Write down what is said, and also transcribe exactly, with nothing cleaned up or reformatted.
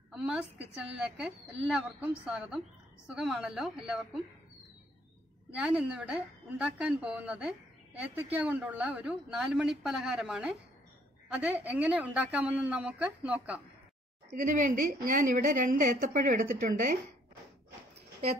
അമ്മാസ് കിച്ചണിലേക്ക് എല്ലാവർക്കും സ്വാഗതം. സുഖമാണല്ലോ എല്ലാവർക്കും? ഞാൻ ഇന്നിവിടെ ഉണ്ടാക്കാൻ പോകുന്നത് ഏത്തയ്ക്ക കൊണ്ടുള്ള ഒരു നാലുമണി പലഹാരമാണ്. അത് എങ്ങനെ ഉണ്ടാക്കാമെന്ന് നമുക്ക് നോക്കാം. ഇതിനു വേണ്ടി ഞാനിവിടെ രണ്ട് ഏത്തപ്പഴം എടുത്തിട്ടുണ്ട്.